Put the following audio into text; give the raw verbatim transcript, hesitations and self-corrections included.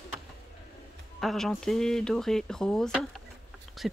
Argenté, doré, rose. C'est